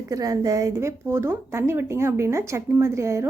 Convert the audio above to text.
இருக்கிற அந்த இதுவே போதும். தண்ணி விட்டிங்க அப்படின்னா சட்னி மாதிரி ஆயிரும்.